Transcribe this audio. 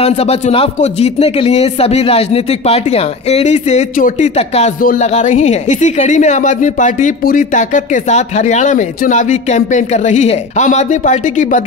विधानसभा चुनाव को जीतने के लिए सभी राजनीतिक पार्टियां एड़ी से चोटी तक का जोर लगा रही हैं। इसी कड़ी में आम आदमी पार्टी पूरी ताकत के साथ हरियाणा में चुनावी कैंपेन कर रही है। आम आदमी पार्टी की।